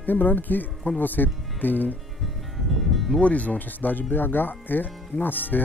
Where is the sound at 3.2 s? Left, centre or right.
Left.